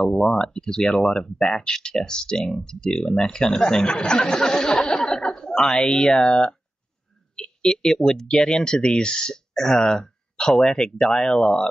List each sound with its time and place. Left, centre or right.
0.1 s speech: centre
9.5 s speech: centre